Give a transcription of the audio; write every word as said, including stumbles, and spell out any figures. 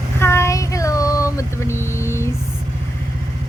Hi, hello മുത്തുമണീസ്.